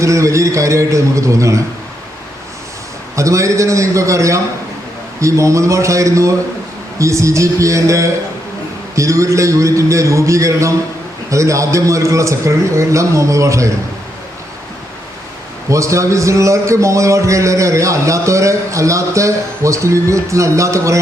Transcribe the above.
വലിയൊരു കാര്യമായിട്ട് നമുക്ക് തോന്നുകയാണ്. അതുമാതിരി തന്നെ നിങ്ങൾക്കൊക്കെ അറിയാം, ഈ മുഹമ്മദ് മാഷായിരുന്നു ഈ CGPAന്റെ തിരൂരിലെ യൂണിറ്റിന്റെ രൂപീകരണം, അതിന്റെ ആദ്യം മുതൽക്കുള്ള സെക്രട്ടറി എല്ലാം മുഹമ്മദ് മാഷായിരുന്നു. പോസ്റ്റ് ഓഫീസിലുള്ളവർക്ക് മുഹമ്മദ് മാഷൊക്കെ എല്ലാവരും അറിയാം. അല്ലാത്ത പോസ്റ്റ് വിഭാഗത്തിനല്ലാത്ത കുറേ.